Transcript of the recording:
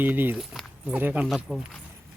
Feel ചെയ്തു ഇവരെ കണ്ടപ്പോൾ.